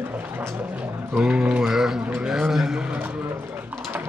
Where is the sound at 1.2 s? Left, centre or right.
Centre.